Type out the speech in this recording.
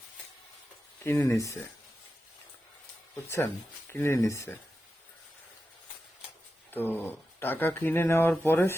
কিনে নিচ্ছে, বুঝছেন, কিনে নিচ্ছে। তো টাকা কিনে নেওয়ার পরে।